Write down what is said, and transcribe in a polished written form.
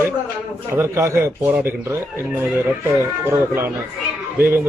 அதற்காக போராடுகின்ற எனது இரத்த உறவுகளான தேவேந்திர.